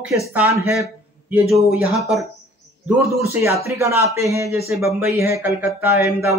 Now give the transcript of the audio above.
मुख्य स्थान है ये, जो यहाँ पर दूर दूर से यात्रीगण आते हैं, जैसे बम्बई है, कलकत्ता, अहमदाबाद।